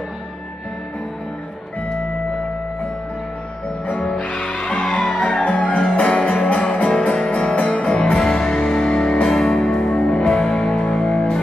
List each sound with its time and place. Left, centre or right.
3.8 s music: left
4.5 s music: left
5.2 s music: left
5.8 s music: centre
9.9 s music: left